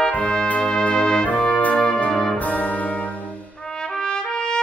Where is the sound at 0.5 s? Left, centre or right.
Left.